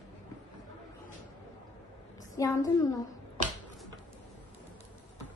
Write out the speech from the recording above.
Yandın mı?